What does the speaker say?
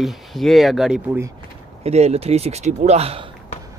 ये है गाड़ी पूरी, ये देख लो 360 पूरा।